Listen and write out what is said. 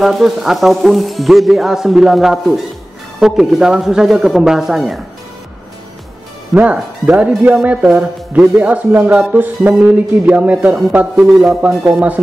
Ataupun GBA 900. Oke, kita langsung saja ke pembahasannya. Nah, dari diameter, GBA 900 memiliki diameter 48,9